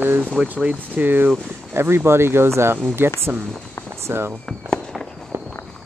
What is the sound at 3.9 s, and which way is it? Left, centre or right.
Fireworks, right.